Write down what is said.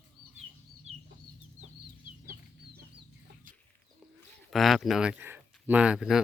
ป้าพี่น้องเอ้ย มาพี่น้อง